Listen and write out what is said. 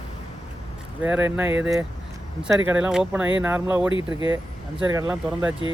வேறு என்ன ஏது, அன்சாரி கடையெல்லாம் ஓப்பன் ஆகி நார்மலாக ஓடிக்கிட்டு இருக்கு. அன்சாரி கடையெல்லாம் திறந்தாச்சு.